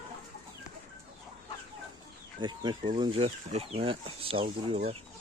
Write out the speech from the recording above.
Ekmek olunca ekmeğe saldırıyorlar.